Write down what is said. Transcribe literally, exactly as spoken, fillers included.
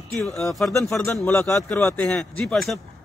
की further further मुलाकात करवाते हैं। जी पाशा साहब।